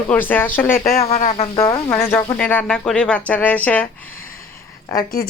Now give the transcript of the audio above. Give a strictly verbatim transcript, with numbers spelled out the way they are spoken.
করছে। আসলে এটাই আমার আনন্দ, মানে যখনই রান্না করি বাচ্চারা এসে আর কি।